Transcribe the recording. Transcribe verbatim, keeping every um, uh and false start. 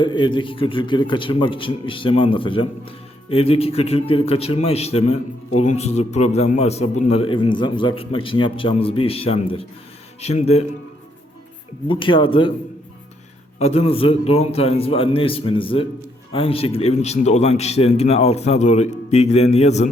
Evdeki kötülükleri kaçırmak için işlemi anlatacağım. Evdeki kötülükleri kaçırma işlemi, olumsuzluk, problem varsa bunları evinizden uzak tutmak için yapacağımız bir işlemdir. Şimdi bu kağıdı adınızı, doğum tarihinizi ve anne isminizi, aynı şekilde evin içinde olan kişilerin yine altına doğru bilgilerini yazın.